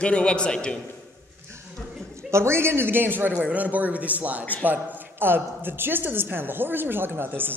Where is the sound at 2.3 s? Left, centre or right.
Right.